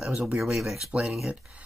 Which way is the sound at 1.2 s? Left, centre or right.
Centre.